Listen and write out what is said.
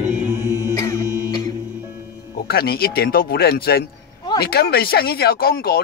我看你一点都不认真，你根本像一条公狗。